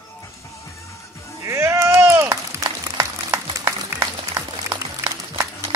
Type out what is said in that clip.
Jo!